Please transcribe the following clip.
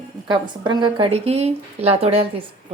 శుభ్రంగా కడిగి ఇలా తొడియాలు.